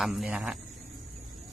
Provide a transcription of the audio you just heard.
ำเลยนะฮะ